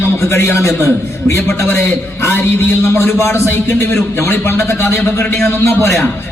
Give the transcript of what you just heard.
നമുക്ക് കഴിയണമെന്ന്. പ്രിയപ്പെട്ടവരെ, ആ രീതിയിൽ നമ്മൾ ഒരുപാട് സഹിക്കേണ്ടി വരും. നമ്മൾ ഈ പണ്ടത്തെ കഥയൊക്കെ കേട്ടിട്ട് ഇങ്ങനെ നിന്നാ പോരാ.